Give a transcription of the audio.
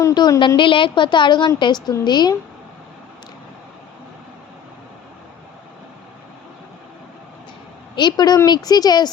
ఉంటూ ఉండండి, లేకపోతే అడుగంటేస్తుంది. ఇప్పుడు మిక్సీ.